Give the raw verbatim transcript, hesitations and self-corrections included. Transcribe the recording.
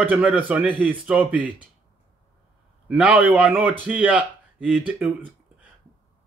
Medicine, he stopped it. Now you are not here. He,